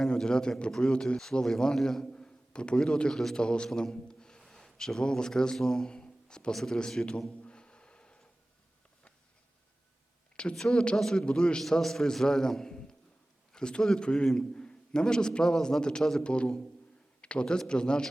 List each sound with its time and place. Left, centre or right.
0.0 s a man's voice: centre
7.3 s a sound: left
10.5 s a man's voice: centre